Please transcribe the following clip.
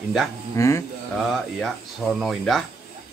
Indah. Iya, Sono Indah.